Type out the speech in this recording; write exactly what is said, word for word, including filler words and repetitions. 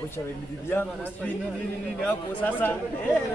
Ni bibi yangu sijui nini nini nini hapo sasa. Eh.